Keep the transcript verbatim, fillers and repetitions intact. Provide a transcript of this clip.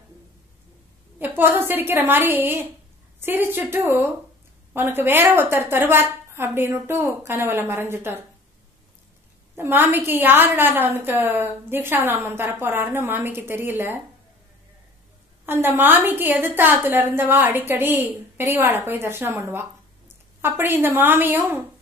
எப்போதும் சிரிக்கிற மாதிரி சிரிச்சுட்டு உனக்கு வேற ஒருத்தர் தருவார் அப்படின்னுட்டு கனவுல மறைஞ்சிட்டார். இந்த மாமிக்கு யாருடா நமக்கு தீக்ஷா நாமம் தரப்போறாருன்னு மாமிக்கு தெரியல. அந்த மாமிக்கு எதிர்த்தாத்துல இருந்தவா அடிக்கடி பெரியவாளை போய் தரிசனம் பண்ணுவா. அப்படி இந்த மாமியும்